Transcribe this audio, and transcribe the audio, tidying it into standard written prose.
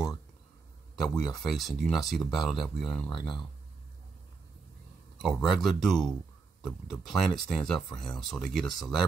That we are facing? Do you not see the battle that we are in right now? A regular dude, the planet stands up for him, so they get a celebrity.